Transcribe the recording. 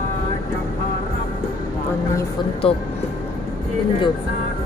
ตอนนี้ฝนตก เพิ่งหยุด